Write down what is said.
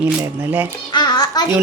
ഉണ്ടായിരുന്നു അല്ലേ? ആ.